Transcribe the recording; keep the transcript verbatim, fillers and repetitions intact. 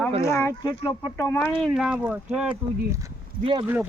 આ કેટલો પટ્ટો માણી લાંબો છેટ સુધી બે બ્લોક.